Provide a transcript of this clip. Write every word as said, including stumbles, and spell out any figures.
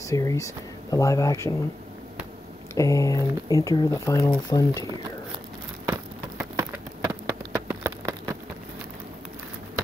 Series, the live action one, and Enter the Final Frontier.